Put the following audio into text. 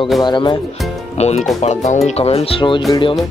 के बारे में। मैं उनको पढ़ता हूँ कमेंट्स रोज़ वीडियो में।